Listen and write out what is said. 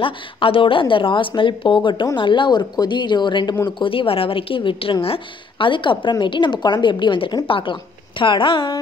அதோட அந்த raw smell போகட்டும். நல்லா ஒரு கொதி, ஒரு 2-3 கொதி வர வரைக்கும் விட்டுருங்க. அதுக்கப்புறமேட்டி நம்ம குழம்பு எப்படி வந்திருக்குன்னு பார்க்கலாம். டாடா!